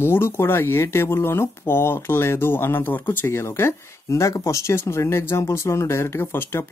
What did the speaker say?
మూడు కూడా ఏ టేబుల్లోనూ పోవట్లేదు అన్నంత వరకు చెయ్యాలి. ఓకే, ఇందాక ఫస్ట్ చేసిన రెండు ఎగ్జాంపుల్స్లోనూ డైరెక్ట్గా ఫస్ట్ స్టెప్.